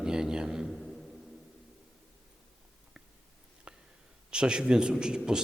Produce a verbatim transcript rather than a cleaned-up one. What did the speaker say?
Pragnieniem. Trzeba się więc uczyć.